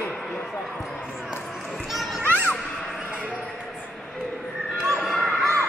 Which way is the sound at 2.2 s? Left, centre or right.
Right.